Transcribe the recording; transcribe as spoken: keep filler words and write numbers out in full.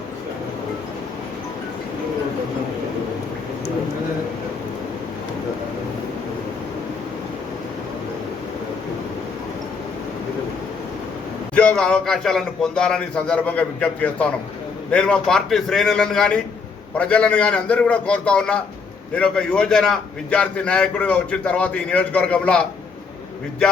ఉద్యోగ అవకాశాలను పొందాలని ఈ సందర్భంగా విజ్ఞప్తి చేస్తాను. నేను మా పార్టీ శ్రేణులను కానీ ప్రజలను కానీ అందరూ కూడా కోరుతా ఉన్నా. నేను ఒక యువజన విద్యార్థి నాయకుడిగా వచ్చిన తర్వాత ఈ నియోజకవర్గంలో విద్యా.